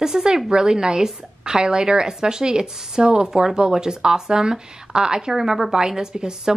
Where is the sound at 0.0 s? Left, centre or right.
Centre.